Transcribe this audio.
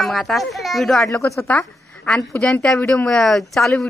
मग आता व्हिडिओ आडलोकच होता आणि पूजाने त्या व्हिडिओ चालू.